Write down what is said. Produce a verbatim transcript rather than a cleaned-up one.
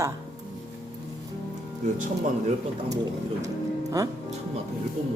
그 천만 원 열 번 딱 모으면 이런 거. 어? 천만 원 열 번.